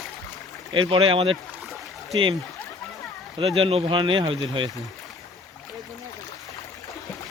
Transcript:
এরপরে আমাদের টিম তাদের জন্য উপহার নিয়ে হাজির হয়েছে।